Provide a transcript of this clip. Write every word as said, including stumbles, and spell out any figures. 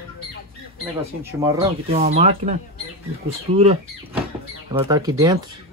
Um negocinho de chimarrão, aqui tem uma máquina de costura. Ela tá aqui dentro.